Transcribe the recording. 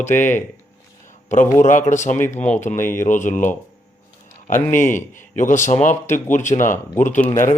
ప్రభు రాకడ సమీపమవుతున్న ఈ రోజుల్లో అన్ని యుగ సమాప్తికి గూర్చిన గుర్తులు.